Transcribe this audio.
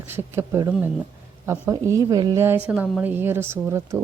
രക്ഷിക്കപ്പെടുമെന്ന്. അപ്പോൾ ഈ വെള്ളിയാഴ്ച നമ്മൾ ഈ ഒരു സൂറത്ത്